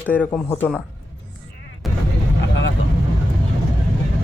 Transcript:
এরকম হতো না।